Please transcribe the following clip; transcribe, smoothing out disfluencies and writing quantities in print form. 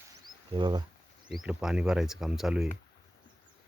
हे बघा, इकडं पाणी भरायचं काम चालू आहे.